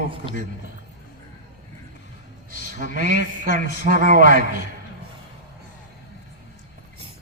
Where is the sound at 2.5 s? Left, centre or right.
Left.